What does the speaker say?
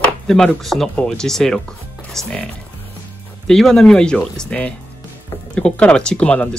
で、マルクスの自省録ですね。で、岩波は以上ですね。で、ここからはちくまなんで